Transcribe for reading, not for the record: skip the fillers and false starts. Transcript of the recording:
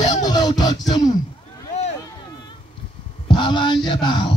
Nguve utotse Mungu. Pavanje baho.